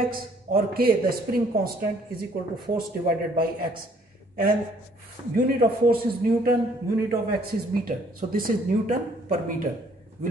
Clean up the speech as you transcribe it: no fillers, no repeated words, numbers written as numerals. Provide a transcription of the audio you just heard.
X or K, the spring constant, is equal to force divided by X, and unit of force is Newton, unit of X is meter. So this is Newton per meter.